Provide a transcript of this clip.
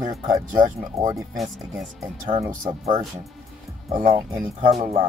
Clear-cut judgment or defense against internal subversion along any color line.